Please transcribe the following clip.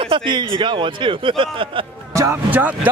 You got one too. Jump, jump.